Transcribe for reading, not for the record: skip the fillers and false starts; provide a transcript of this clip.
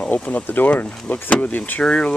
Open up the door and look through the interior a little.